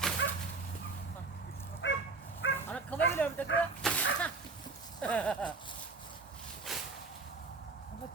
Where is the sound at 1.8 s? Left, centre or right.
Left.